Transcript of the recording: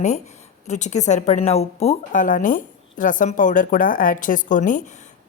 రుచికి సరిపడిన ఉప్పు, అలానే రసం పౌడర్ కూడా యాడ్ చేసుకొని.